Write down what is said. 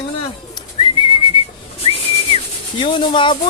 Mo na. Yun, umabot.